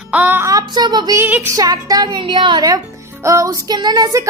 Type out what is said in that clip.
आप सब अभी एक शार्क टैंक इंडिया आ रहा है, उसके अंदर ना ऐसे।